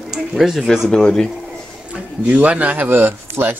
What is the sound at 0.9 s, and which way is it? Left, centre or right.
Speech, centre.